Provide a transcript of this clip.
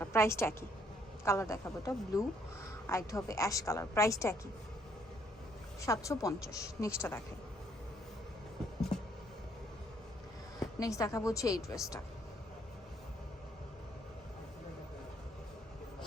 প্রাইসটা একই। কালার দেখাবো, এটা ব্লু আর একটা হবে অ্যাশ কালার, প্রাইসটা একই 750। নেক্সটটা দেখাই। নেক্সট দেখাবো হচ্ছে এই ড্রেসটা।